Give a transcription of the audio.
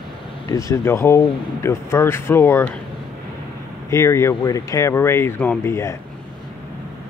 This is the first floor area where the cabaret is going to be at.